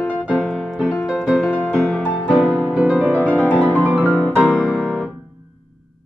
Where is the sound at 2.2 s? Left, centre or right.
Centre.